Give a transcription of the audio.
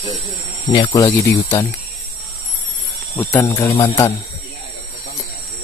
Ini aku lagi di hutan, hutan Kalimantan.